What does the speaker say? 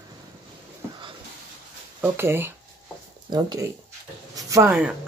Okay. Okay. Fine.